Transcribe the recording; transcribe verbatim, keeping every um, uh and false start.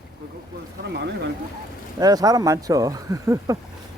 그, 그, 그 사람 많아요, 가니까? 예, 사람 많죠.